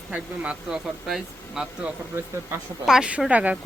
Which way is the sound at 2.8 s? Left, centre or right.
Centre.